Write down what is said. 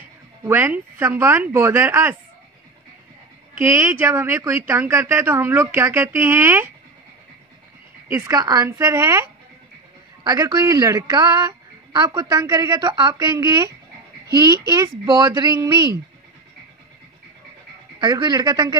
When someone bother us, कि जब हमें कोई तंग करता है तो हम लोग क्या कहते हैं? इसका आंसर है, अगर कोई लड़का आपको तंग करेगा तो आप कहेंगे he is bothering me. अगर कोई लड़का तंग।